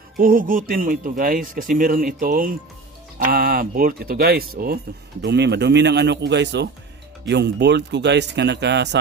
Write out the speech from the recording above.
Huhugutin mo ito guys kasi meron itong bolt ito guys. Oh, dumi, madumi ng ano ko guys, oh. Yung bolt ko guys na